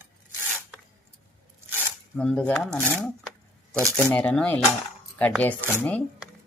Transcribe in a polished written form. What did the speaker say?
ముందుగా మనం కొత్తిమీరను ఇలా కట్ చేసుకుని.